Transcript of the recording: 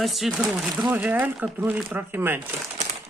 Ось і другий. Другий Елька, другий трохи менший.